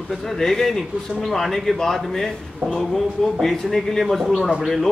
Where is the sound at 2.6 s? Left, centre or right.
Right.